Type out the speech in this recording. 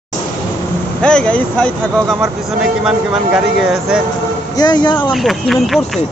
Hey guys, চাই থাকক আমাৰ পিছনে কিমান কিমান গাড়ী গৈ আছে। ইয়া আলাম্ব কিমান পড়ছে।